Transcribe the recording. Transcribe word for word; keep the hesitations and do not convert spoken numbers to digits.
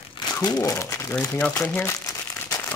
Cool. Is there anything else in here?